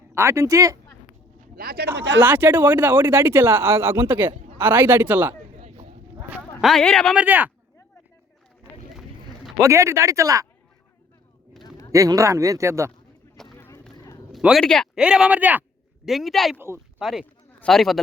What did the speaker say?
ఆటి నుంచి లాస్ట్ ఏడు ఒకటి దాటిచ్చల్లా. ఆ గుంతకి ఆ రాయి దాటిచ్చల్లా. ఏరియా బామర్దే, ఒక ఏటికి దాటిచ్చల్లా. ఏ ఉండరా, నువ్వేం చేద్దాం. ఒకటికే ఏరియా బామర్దే, దెంగితే అయిపో. Sorry, sorry for the.